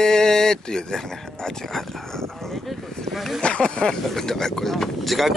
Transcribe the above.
ーっていうね。あ、違う。これ時間。